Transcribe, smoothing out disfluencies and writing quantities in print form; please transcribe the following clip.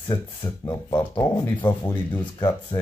7 7 9 partants. Les favoris 12 4.